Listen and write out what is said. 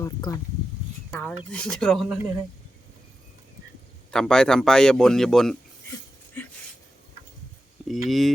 อดก่อน หนาวแล้วจะร้อนแล้วเนี่ย ทำไปทำไปอย่าบนอย่าบน อี